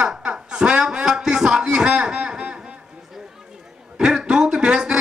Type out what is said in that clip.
स्वयं शक्तिशाली है, फिर दूत भेजने।